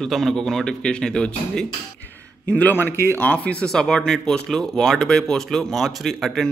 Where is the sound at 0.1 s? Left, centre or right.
Centre.